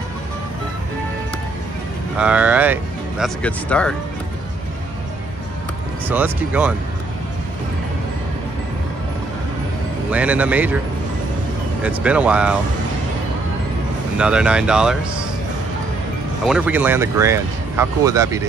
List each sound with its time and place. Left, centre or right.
2.1 s speech: centre
6.0 s speech: centre
10.1 s speech: centre
11.8 s speech: centre
14.1 s speech: centre
16.4 s speech: centre